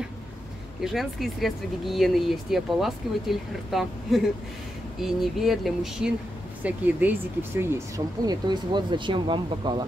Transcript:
И женские средства гигиены есть, и ополаскиватель рта, и Нивея для мужчин, всякие дейзики, все есть. Шампуни, то есть вот зачем вам бокала.